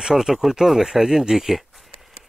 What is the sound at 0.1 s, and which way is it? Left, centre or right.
Speech, centre.